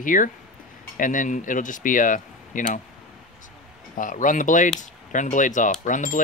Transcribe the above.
Here, and then it'll just be a, you know, run the blades, turn the blades off, run the blades.